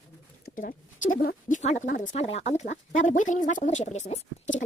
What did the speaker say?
Çok güzel. Şimdi bunu bir farla kullanmadığınız farla veya allıkla veya böyle boya kaleminiz varsa onu da şey yapabilirsiniz. Keçeli.